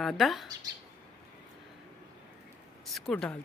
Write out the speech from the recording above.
आधा इसको डाल।